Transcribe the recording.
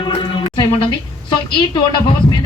Time ఉంటుంది. So ఈ 2.5 hours.